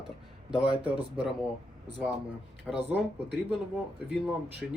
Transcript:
Давайте розберемо з вами разом, потрібен він вам чи ні.